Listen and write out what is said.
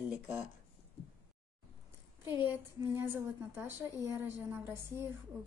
اللقاء. Привет, меня зовут Наташа, и я рождена в России.